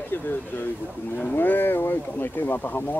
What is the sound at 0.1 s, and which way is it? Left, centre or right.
Speech, left.